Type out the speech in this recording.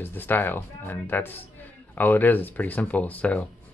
The style, and that's all it is. It's pretty simple. So.